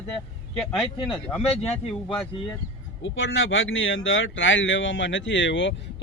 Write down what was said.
કે અહીંથી જ અમે જ્યાંથી ઊભા છીએ ઉપરના ભાગની અંદર ટ્રાયલ લેવામાં નથી આવ્યો.